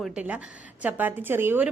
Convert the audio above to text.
പോയിട്ടില്ല. ചപ്പാത്തി ചെറിയൊരു